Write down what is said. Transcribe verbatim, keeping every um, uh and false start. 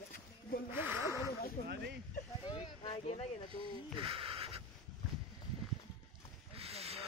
हा, घे ना, घे ना तू.